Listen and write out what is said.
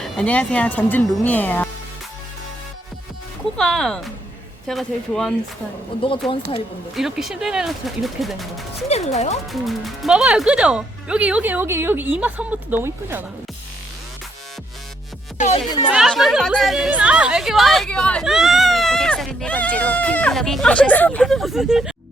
안녕하세요. 전진 룸이에요. 코가 제가 제일 좋아하는 스타일. 너가 좋아하는 스타일이 뭔데? 이렇게 신데렐라처럼 이렇게 된 거. 신데렐라요? 봐봐요, 그죠? 여기 여기 여기 여기 이마 선부터 너무 이쁘지 않아요? 애기 와, 애기 와. 934번째로 팬클럽이 되셨습니다.